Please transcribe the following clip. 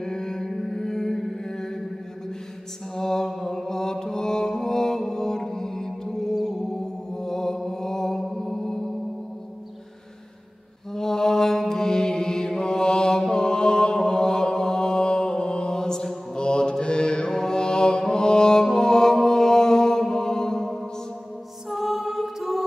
Salvatori tuo. Angelos, Lord Deus.